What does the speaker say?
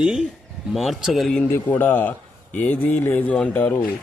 మార్చగలిగింది కూడా ఏదీ లేదు అంటారు.